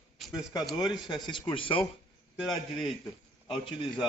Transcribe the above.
Os pescadores, essa excursão terá direito a utilizar.